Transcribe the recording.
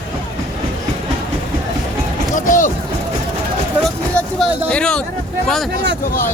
কত ফেরত নিয়ে যাচ্ছি ভাই? ফেরত।